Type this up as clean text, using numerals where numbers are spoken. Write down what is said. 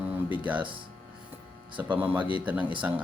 bigas sa pamamagitan ng isang